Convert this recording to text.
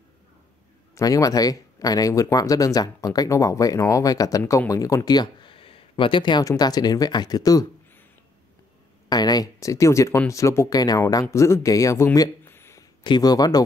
Và như các bạn thấy, ải này vượt qua cũng rất đơn giản bằng cách nó bảo vệ nó và cả tấn công bằng những con kia. Và tiếp theo chúng ta sẽ đến với ải thứ tư. Ải này sẽ tiêu diệt con Slowpoke nào đang giữ cái vương miện. Thì vừa bắt đầu.